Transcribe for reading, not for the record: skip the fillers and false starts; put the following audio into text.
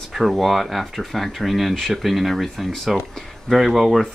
Per watt after factoring in shipping and everything. So very well worth